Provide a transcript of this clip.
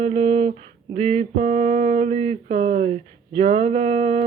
দীপালিকায় জ্বালা।